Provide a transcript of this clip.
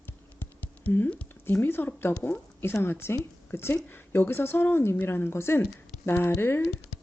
음? 님이 서럽다고? 이상하지? 그치? 여기서 서러운 님이라는 것은 나를